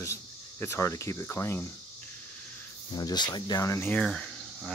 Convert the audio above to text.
It's hard to keep it clean. You know, just like down in here.